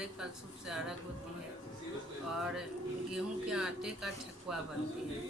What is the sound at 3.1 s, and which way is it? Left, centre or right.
Speech, centre.